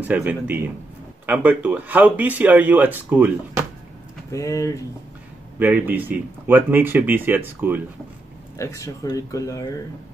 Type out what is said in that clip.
17. Number 2, how busy are you at school? Very. Very busy. What makes you busy at school? Extracurricular.